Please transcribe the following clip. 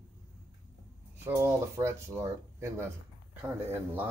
So all the frets are in the kind of in line.